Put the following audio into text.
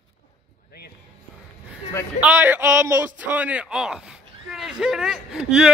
I almost turned it off. Did it hit it? Yeah.